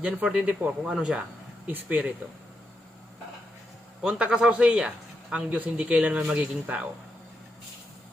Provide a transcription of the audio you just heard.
John 4:24, kung ano siya, Espiritu. Punta ka sa Hosea, ang Diyos hindi kailanman magiging tao.